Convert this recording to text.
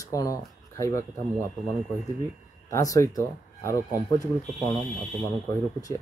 କ'ଣ ଖାଇବା କଥା ମୁଁ ଆପଣମାନଙ୍କୁ କହିଦେବି। ତା ସହିତ ଆର କମ୍ପୋଜ ଗୁଡ଼ିକ କ'ଣ ମୁଁ ଆପଣମାନଙ୍କୁ କହି ରଖୁଛି।